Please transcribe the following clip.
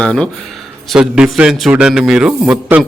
So difference చూడండి మీరు, మొత్తం.